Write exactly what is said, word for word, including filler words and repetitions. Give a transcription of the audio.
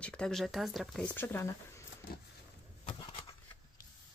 Także ta zdrapka jest przegrana.